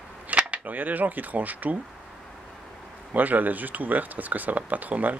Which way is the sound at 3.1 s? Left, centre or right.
Right.